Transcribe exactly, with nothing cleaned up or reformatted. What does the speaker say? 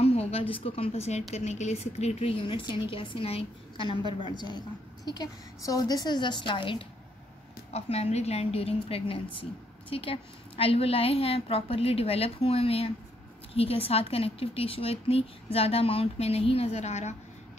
होगा, जिसको कंपनसेट करने के लिए सिक्रीटरी यूनिट्स यानी कि एसिनाई का नंबर बढ़ जाएगा। ठीक है, so this is the slide of mammary gland during pregnancy। ठीक है, एल्वोलाई हैं, प्रॉपरली डेवलप हुए हुए हैं। ठीक है, साथ कनेक्टिव टिश्यू है, इतनी ज़्यादा अमाउंट में नहीं नज़र आ रहा।